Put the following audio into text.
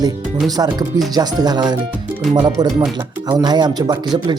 म्हणून सारखं पीस जास्त घालायला लागले. पण मला परत म्हटला, अहो नाही, आमच्या बाकीच्या प्लेट.